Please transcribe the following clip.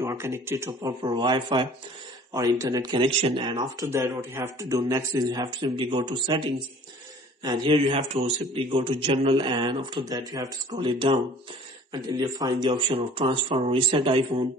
You are connected to a proper Wi-Fi or internet connection. And after that, what you have to do next is you have to simply go to settings, and here you have to simply go to general, and after that you have to scroll it down until you find the option of transfer or reset iPhone.